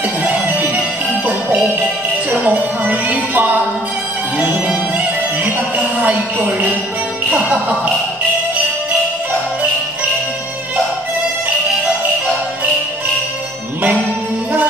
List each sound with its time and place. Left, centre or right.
0.2 s music: right
5.9 s music: right